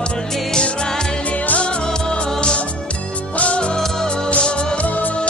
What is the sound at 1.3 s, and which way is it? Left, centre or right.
Music, left.